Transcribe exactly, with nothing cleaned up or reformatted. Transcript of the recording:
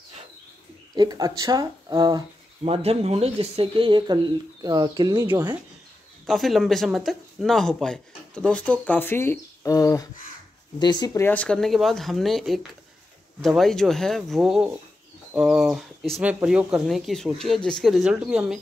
एक अच्छा माध्यम ढूंढें जिससे कि ये कल, किलनी जो है काफ़ी लंबे समय तक ना हो पाए। तो दोस्तों काफ़ी देसी प्रयास करने के बाद हमने एक दवाई जो है वो इसमें प्रयोग करने की सोची है, जिसके रिज़ल्ट भी हमें।